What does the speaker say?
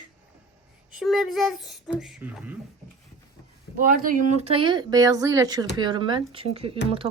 Şimdi bize düşmüş. Bu arada yumurtayı beyazıyla çırpıyorum ben. Çünkü yumurta